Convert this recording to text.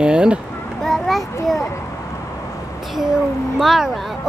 And? But let's do it tomorrow.